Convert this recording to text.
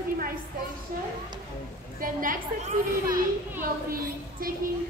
Be my station. The next activity will be taking